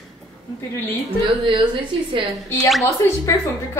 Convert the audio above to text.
Um pirulito. Meu Deus, Letícia. E amostras de perfume, porque eu